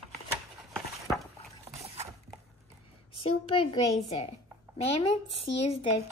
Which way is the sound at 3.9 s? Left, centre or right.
Left.